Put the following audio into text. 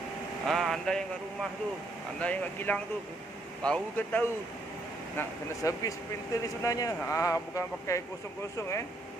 Anda yang kat rumah tu, anda yang kat kilang tu, tahu ke tahu nak kena servis printer ni sebenarnya. Bukan pakai kosong-kosong.